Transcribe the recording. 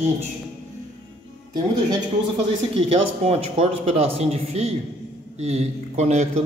Seguinte, tem muita gente que usa fazer isso aqui, que é as pontes, corta os pedacinhos de fio e conecta.